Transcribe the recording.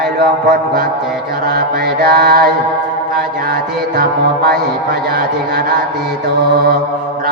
ล่วงพ้นความแก่ชราไปได้ Byādhidhammomhi byādhiṃ anatīto. เร